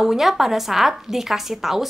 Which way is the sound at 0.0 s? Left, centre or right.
Centre.